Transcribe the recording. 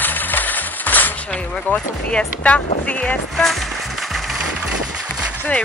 Let me show you. We're going to Fiesta. Fiesta. So they